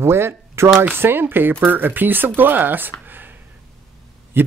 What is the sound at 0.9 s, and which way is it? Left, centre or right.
Speech, right.